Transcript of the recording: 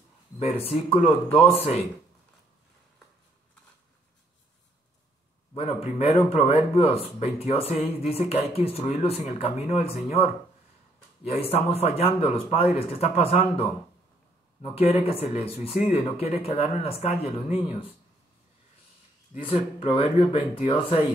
Versículo 12. Bueno, primero en Proverbios 22:6 dice que hay que instruirlos en el camino del Señor. Y ahí estamos fallando los padres. ¿Qué está pasando? No quiere que se les suicide, no quiere que agarren las calles los niños. Dice Proverbios 22:6.